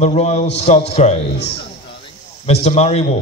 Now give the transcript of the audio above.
The Royal Scots Greys, Mr. Murray Walker.